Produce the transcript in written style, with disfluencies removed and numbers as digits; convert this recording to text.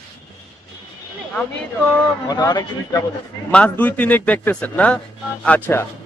আমি তো মাস 2-3 দেখতেছেন না? আচ্ছা।